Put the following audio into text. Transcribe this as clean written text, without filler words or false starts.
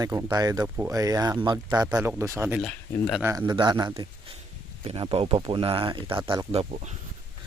Kung tayo daw po ay magtatalok doon sa kanila. Yung nadaan natin. Pinapaupa po na itatalok daw po.